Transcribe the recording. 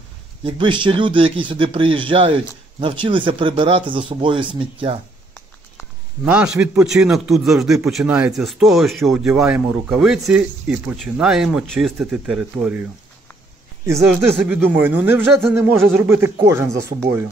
Якби ще люди, які сюди приїжджають, навчилися прибирати за собою сміття. Наш відпочинок тут завжди починається з того, що одягаємо рукавиці і починаємо чистити територію. І завжди собі думаю, ну невже це не може зробити кожен за собою?